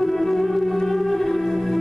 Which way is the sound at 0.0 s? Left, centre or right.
Centre.